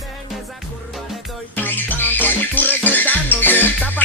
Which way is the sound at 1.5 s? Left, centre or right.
Centre.